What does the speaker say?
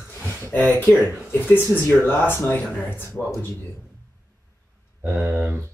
Kieran, if this was your last night on Earth, what would you do?